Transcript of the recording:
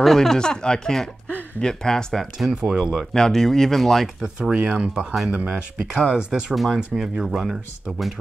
I really just, I can't get past that tinfoil look. Now, do you even like the 3M behind the mesh? Because this reminds me of your runners, the winter